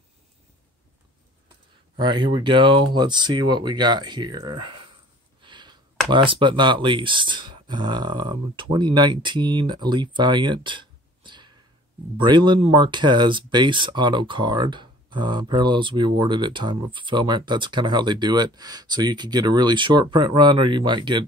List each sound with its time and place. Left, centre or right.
2.0 s speech: centre
5.4 s a sound: centre
6.0 s speech: centre